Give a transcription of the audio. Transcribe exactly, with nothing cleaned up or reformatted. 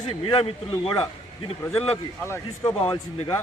Media మిత్రులు కూడా దీన్ని ప్రజల్లోకి తీసుకోపోవాల్సిందిగా.